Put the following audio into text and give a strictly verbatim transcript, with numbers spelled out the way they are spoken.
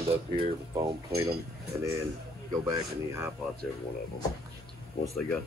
Up here, foam clean them, and then go back and the high pots every one of them. Once they got